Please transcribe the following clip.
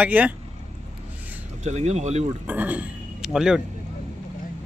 की है? अब चलेंगे हम हॉलीवुड। हॉलीवुड।